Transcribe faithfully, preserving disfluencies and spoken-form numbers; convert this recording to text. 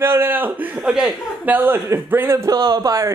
No, no, no. Okay, now look, bring the pillow up higher.